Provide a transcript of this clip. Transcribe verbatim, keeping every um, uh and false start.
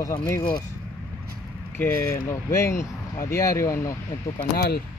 Los amigos que nos ven a diario en, en tu canal.